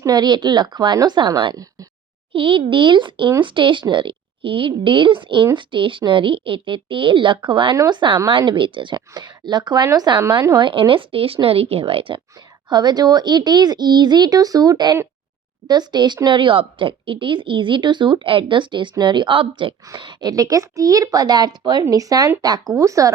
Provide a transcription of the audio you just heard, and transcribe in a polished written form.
એટલે લખવાનો સામાન. He deals in stationery. He deals in stationery એટલે તે લખવાનો સામાન વેચે છે. લખવાનો સામાન હોય એને સ્ટેશનરી કહેવાય છે. હવે જુઓ, It is easy to shoot at the stationary object. It is easy to shoot at the stationary object એટલે કે સ્થિર પદાર્થ પર નિશાન તાકવું સરળ.